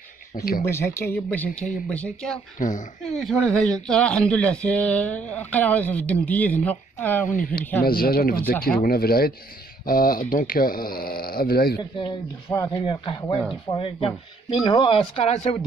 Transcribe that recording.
Akka. Yiwwas akka, yiwwas akka, yiwwas akka. Tura dayen, tura, alḥemdulillah, aql-aɣ tbeddem-d yid-neɣ. Wen-ibarek Rebbi. Mazal ad nbedd akka yid-wen a Belɛid. Donc, a Belɛid. Des fois, tani lqahwa, des fois, akka. Minhu, s-qqareɣ-as awi-d.